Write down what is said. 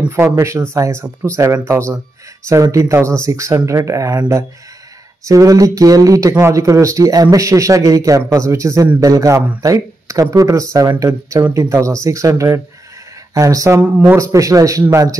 Information Science up to 17,600. And similarly, KLE Technological University MS Sheshagiri campus, which is in Belgaum, right? Computers 17,600, and some more specialization branches.